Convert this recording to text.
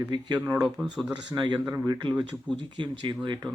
ജപിക്കുന്നതോടൊപ്പം സുദർശന യന്ത്രം വീട്ടിൽ വെച്ച് പൂജിക്കുകയും ചെയ്യുന്നത് ഏറ്റവും